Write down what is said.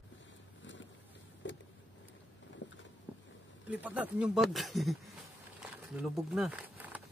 Lipat natin yung bag. Lulubog na.